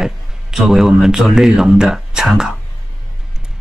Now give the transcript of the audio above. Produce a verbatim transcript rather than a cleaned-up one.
作为我们做内容的参考。